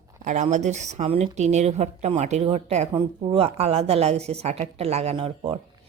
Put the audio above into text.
আর আমাদের সামনে টিনের ঘরটা, মাটির ঘরটা এখন পুরো আলাদা লাগছে শাটারটা লাগানোর পর।